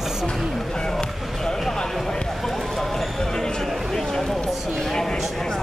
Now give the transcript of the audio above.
先。